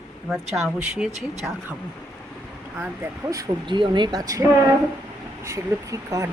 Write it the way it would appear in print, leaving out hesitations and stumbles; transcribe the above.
এবার চা বসিয়েছি, চা খাবো। আর দেখো সবজি অনেক আছে, সেগুলো কি কাটবো।